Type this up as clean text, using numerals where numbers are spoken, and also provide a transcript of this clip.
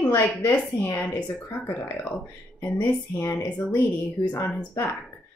Like this hand is a crocodile and this hand is a lady who's on his back.